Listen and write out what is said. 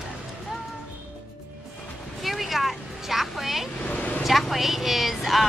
Here we got Jiahui. Jiahui is